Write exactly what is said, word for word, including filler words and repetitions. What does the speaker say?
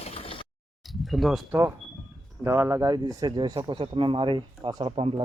તો દોસ્તો, દવા લગાવી દીધી છે, જોઈ શકો છો તમે, મારી પાછળ પંપ.